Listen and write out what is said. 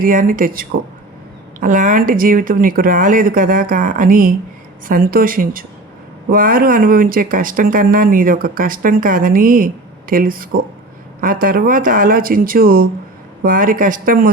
ధైర్యాన్ని తెచ్చుకో. అలాంటి జీవితం నీకు రాలేదు కదా అని సంతోషించు. వారు అనుభవించే కష్టం కన్నా నీదొక కష్టం కాదని తెలుసుకో. ఆ తర్వాత ఆలోచించు, వారి కష్టం.